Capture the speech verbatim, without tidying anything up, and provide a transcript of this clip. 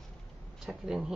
Tuck it in here.